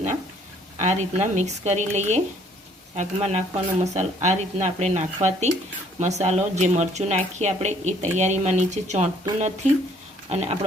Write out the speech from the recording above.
આ રીતના મિક્સ કરી લઈએ. શાકમાં નાખવાનો મસાલો આ રીતના આપણે નાખવાથી મસાલો જે મરચું નાખીએ આપણે એ તૈયારીમાં નીચે ચોંટતું નથી અને આપણો.